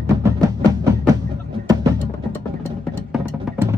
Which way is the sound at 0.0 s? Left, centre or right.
Centre.